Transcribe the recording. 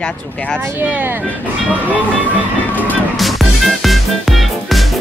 家煮给他吃。